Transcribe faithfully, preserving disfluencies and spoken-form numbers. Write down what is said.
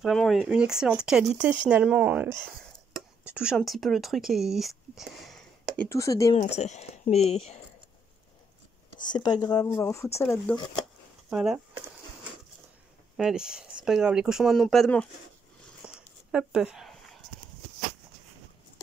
Vraiment une excellente qualité finalement. Tu touches un petit peu le truc et, il... et tout se démonte. Mais c'est pas grave, on va refoutre ça là-dedans. Voilà. Allez, c'est pas grave, les cochons n'ont pas de main. Hop.